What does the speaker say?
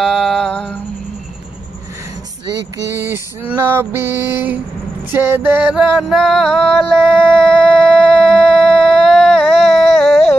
শ্রীকৃষ্ণ বিচ্ছেদের নলে।